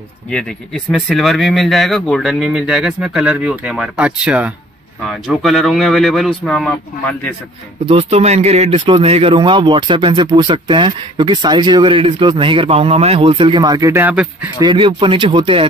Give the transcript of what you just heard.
ये देखिए, इसमें सिल्वर भी मिल जाएगा, गोल्डन भी मिल जाएगा, इसमें कलर भी होते हैं हमारे पास। अच्छा। हाँ, जो कलर होंगे अवेलेबल उसमें हम आपको माल दे सकते हैं। तो दोस्तों मैं इनके रेट डिस्क्लोज नहीं करूंगा, आप व्हाट्सएप इनसे पूछ सकते हैं, क्योंकि सारी चीजों के रेट डिस्क्लोज नहीं कर पाऊंगा मैं। होलसेल के मार्केट है, यहाँ पे रेट भी ऊपर नीचे होते रहते।